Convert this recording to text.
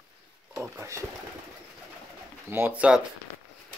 Opa, așa. Moțat.